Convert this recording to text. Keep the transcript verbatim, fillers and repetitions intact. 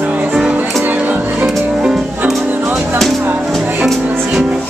No, yo no voy tan fácil.